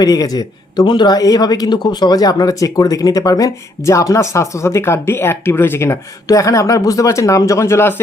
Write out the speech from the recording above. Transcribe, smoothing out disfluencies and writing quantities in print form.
বেরিয়ে গেছে। তো বন্ধুরা, এইভাবে কিন্তু খুব সহজে আপনারা চেক করে দেখে নিতে পারবেন যে আপনার স্বাস্থ্যসাথী কার্ডটি অ্যাক্টিভ রয়েছে কিনা। তো এখানে আপনারা বুঝতে পারছেন নাম যখন চলে আসছে।